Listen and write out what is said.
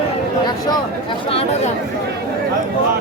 108,000।